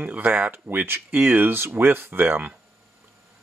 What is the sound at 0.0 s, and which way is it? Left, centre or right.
Speech, right.